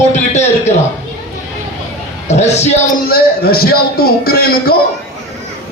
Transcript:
போட்டுக்கிட்டே இருக்கிறான். ரஷ்யாவுக்கும் உக்ரைனுக்கும்.